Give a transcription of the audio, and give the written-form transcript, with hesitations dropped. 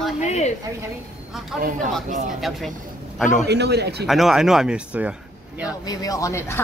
Harry, how do you feel about missing a Deltrain? I know. You know it actually. I know I missed, so yeah. Yeah, we are on it.